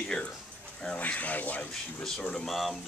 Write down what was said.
Here. Marilyn's my wife. She was sort of mom.